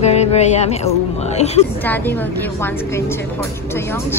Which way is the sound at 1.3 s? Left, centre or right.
Left.